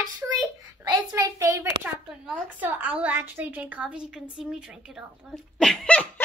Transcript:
Actually, it's my favorite chocolate milk, so I'll actually drink coffee. You can see me drink it all.